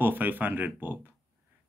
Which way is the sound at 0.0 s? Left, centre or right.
Right.